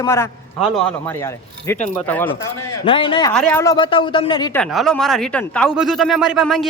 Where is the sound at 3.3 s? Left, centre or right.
Centre.